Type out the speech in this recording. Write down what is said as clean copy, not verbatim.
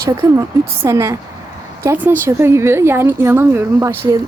Şaka mı? 3 sene. Gerçekten şaka gibi. Yani inanamıyorum.